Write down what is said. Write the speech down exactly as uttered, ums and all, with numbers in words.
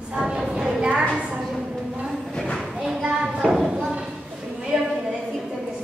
Sabio Froilán, sabio Froilán. Venga, cuatro, cuatro. Primero quiero decirte que